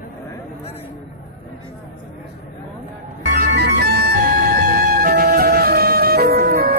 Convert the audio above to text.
(no speech)